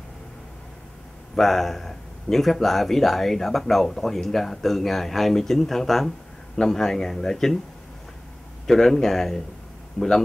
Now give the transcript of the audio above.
Và những phép lạ vĩ đại đã bắt đầu tỏ hiện ra từ ngày 29 tháng 8 năm 2009 cho đến ngày 15.